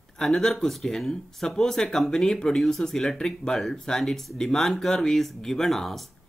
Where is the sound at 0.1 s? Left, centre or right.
Centre.